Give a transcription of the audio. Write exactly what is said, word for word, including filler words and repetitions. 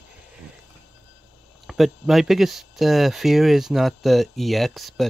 But my biggest uh, fear is not the E X, but